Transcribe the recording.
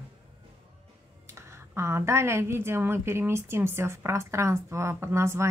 А далее в видео мы переместимся в пространство под названием